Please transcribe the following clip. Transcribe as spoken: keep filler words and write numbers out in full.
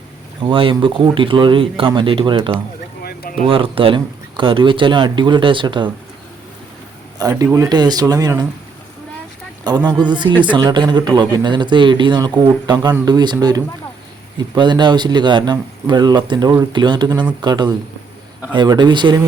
വയമ്പ് കൂട്ടിയിട്ടുള്ളൊരു കമന്റായിട്ട് പറയട്ടോ. ഇത് വറുത്താലും കറി വെച്ചാലും അടിപൊളി ടേസ്റ്റ് കേട്ടോ. അടിപൊളി ടേസ്റ്റുള്ള മീനാണ്. അപ്പോൾ നമുക്കിത് സീസണിലായിട്ട് അങ്ങനെ കിട്ടുള്ളൂ. പിന്നെ അതിനെ തേടി നമ്മൾ കൂട്ടം കണ്ട് വീശേണ്ടി വരും. ഇപ്പം അതിന്റെ ആവശ്യമില്ല, കാരണം വെള്ളത്തിന്റെ ഒഴുക്കിൽ വന്നിട്ട് ഇങ്ങനെ നിൽക്കാട്ടത്. എവിടെ വീശിയാലും.